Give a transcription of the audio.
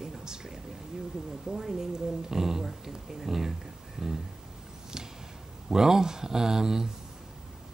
In Australia? You who were born in England and worked in America. Well,